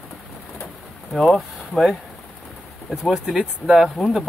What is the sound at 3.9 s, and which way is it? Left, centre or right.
Speech, centre.